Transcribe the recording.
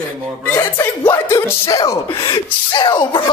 Anymore, bro. Yeah, take what, dude? Chill. Chill, bro.